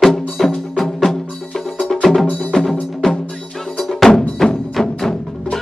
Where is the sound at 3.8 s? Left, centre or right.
Centre.